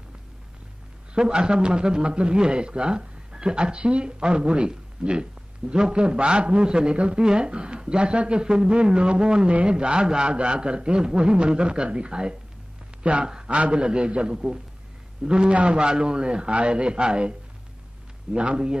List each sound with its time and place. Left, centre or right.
1.1 s a man's voice: right
13.5 s a man's voice: right
14.3 s a man's voice: centre